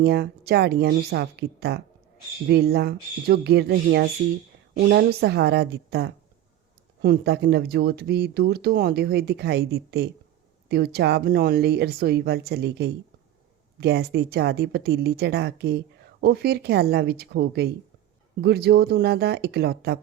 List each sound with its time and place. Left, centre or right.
0.0 s speech: right